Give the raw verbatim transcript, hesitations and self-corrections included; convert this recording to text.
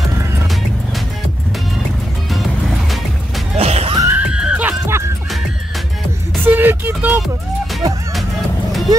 C'est lui qui tombe.